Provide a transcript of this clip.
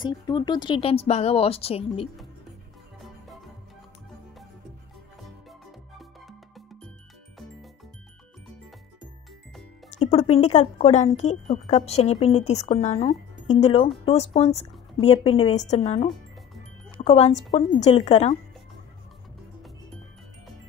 2 to 3 times బాగా wash చేయండి. ఇప్పుడు పిండి కలుపుకోవడానికి ఒక కప్ శనగపిండి తీసుకున్నాను. ఇందులో 2 స్పూన్స్ బియ్యపిండి వేస్తున్నాను. ఒక 1 స్పూన్ జీలకర్ర.